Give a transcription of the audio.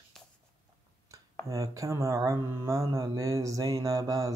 Кама аммана ли Зайнаба.